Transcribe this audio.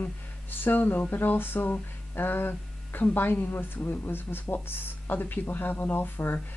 Solo, but also combining with what other people have on offer.